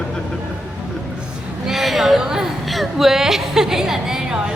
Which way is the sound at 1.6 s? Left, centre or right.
Centre.